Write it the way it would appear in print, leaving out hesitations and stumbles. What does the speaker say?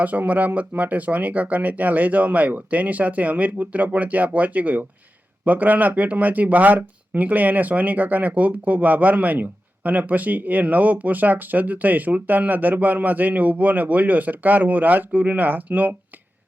પાછો મરામત માટે સોની કાકાને ત્યાં લઈ જવામાં આવ્યો. તેની સાથે અમીર પુત્ર પણ ત્યાં પહોંચી ગયો. બકરાના પેટમાંથી બહાર નીકળી અને સોની કાકાને ખૂબ ખૂબ આભાર માન્યો અને પછી એ નવો પોશાક સજ્જ થઈ સુલતાનના દરબારમાં જઈને ઊભો અને બોલ્યો, સરકાર, હું રાજકુંવરીના હાથનો